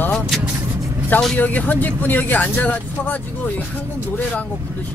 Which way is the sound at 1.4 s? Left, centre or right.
Centre.